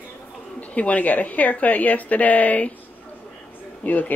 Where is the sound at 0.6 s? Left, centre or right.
Left.